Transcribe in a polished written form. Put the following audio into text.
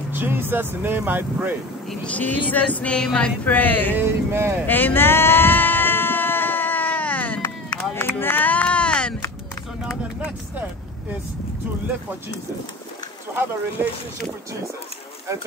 In Jesus' name I pray. In Jesus' name I pray. Amen. Amen. Hallelujah. Amen. So now the next step is to live for Jesus, to have a relationship with Jesus, and to